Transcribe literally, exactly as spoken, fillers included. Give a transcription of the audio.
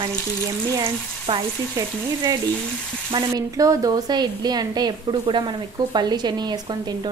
మనకి yummy and spicy chutney ready. మనం ఇంట్లో దోశ, ఇడ్లీ అంటే ఎప్పుడు కూడా మనం ఎక్కువ పల్లీ చట్నీ వేసుకొని తింటూ.